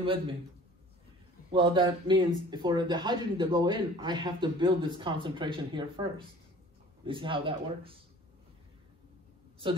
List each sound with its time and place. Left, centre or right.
1.5 s speech: centre